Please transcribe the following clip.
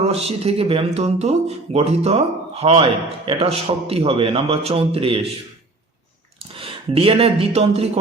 রশ্মি থেকে ব্যায়ামতন্তু গঠিত হয়, এটা সত্যি হবে। Number 34, DNA দ্বিতন্ত্রী।